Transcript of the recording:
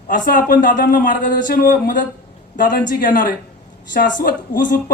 असं आपण दादांना मार्गदर्शन व मदत दादांची घेणार आहे. शाश्वत ऊस उत्पादन.